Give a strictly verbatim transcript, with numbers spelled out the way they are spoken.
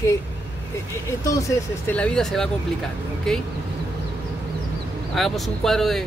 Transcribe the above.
Que entonces este, la vida se va complicando, ¿ok? Hagamos un cuadro de